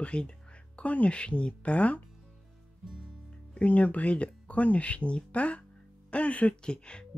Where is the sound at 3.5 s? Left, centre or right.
Left.